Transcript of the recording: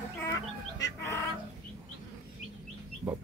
Bab.